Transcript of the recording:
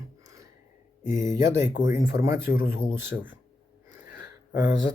І я деяку інформацію розголосив. За